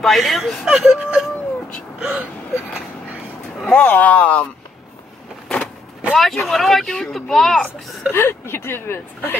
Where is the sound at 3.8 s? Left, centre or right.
Left.